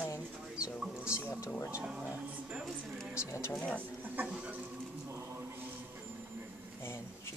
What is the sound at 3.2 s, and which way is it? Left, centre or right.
Speech, left.